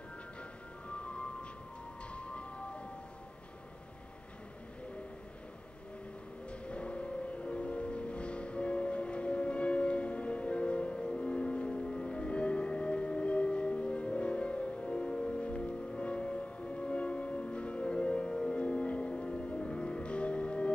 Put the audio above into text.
(no speech)